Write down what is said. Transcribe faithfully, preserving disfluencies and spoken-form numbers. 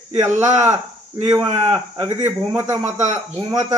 ಎಲ್ಲ ನೀವು ಅಗದಿ ಬಹುಮತ ಮತ ಬಹುಮತ.